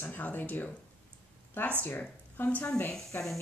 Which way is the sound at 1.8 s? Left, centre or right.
Left.